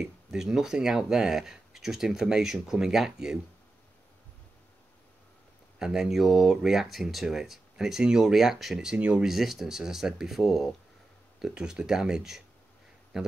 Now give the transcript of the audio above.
There's nothing out there. It's just information coming at you, and then you're reacting to it. And it's in your reaction, it's in your resistance, as I said before, that does the damage. Now, the